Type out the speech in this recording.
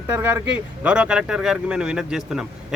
గారికి, గౌరవ కలెక్టర్ గారికి మేము వినతి చేస్తున్నాం.